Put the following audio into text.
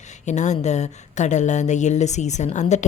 ஏன்னா இந்த கடலை, இந்த எள்ளு சீசன் அந்த.